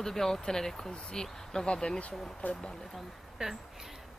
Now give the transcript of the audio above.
Dobbiamo ottenere così. No vabbè, mi sono rotta le balle tanto.